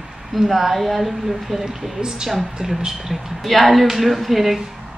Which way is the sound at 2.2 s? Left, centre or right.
Centre.